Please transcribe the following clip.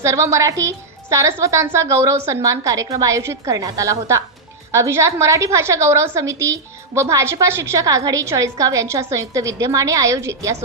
सर्व मराठी सारस्वतांचा गौरव सन्मान कार्यक्रम आयोजित करण्यात आला होता. अभिजात मराठी भाषा गौरव समिती व भाजपा शिक्षक आघाडी चाळीसगाव यांच्या संयुक्त विद्यमाने आयोजित या.